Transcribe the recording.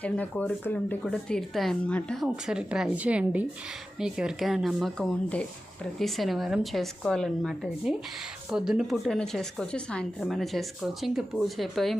ఏమైనా కోరికలు ఉంటే కూడా తీరుతాయన్నమాట. ఒకసారి ట్రై చేయండి, మీకు ఎవరికైనా నమ్మకం ఉంటే. ప్రతి శనివారం చేసుకోవాలన్నమాట. ఇది పొద్దున్న పూటైనా చేసుకోవచ్చు, సాయంత్రం అయినా చేసుకోవచ్చు. ఇంకా పూజ అయిపోయి.